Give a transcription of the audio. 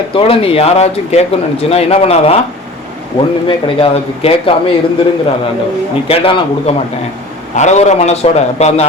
நீ யாராச்சும் கேட்கணும்னு நினச்சின்னா என்ன பண்ணாதான்? ஒன்றுமே கிடைக்காது. அதுக்கு கேட்காம இருந்துருங்கிறார் ஆண்டவர். நீ கேட்டால் நான் கொடுக்க மாட்டேன். அறகுற மனசோட. அப்போ அந்த.